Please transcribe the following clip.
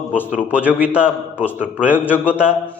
বস্তুর উপযোগিতা, বস্তুর প্রয়োগযোগ্যতা।